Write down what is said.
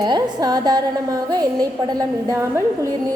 சாதாரணமாக எண்ணெய் படலம் இடாமல் குளிர்நீர்.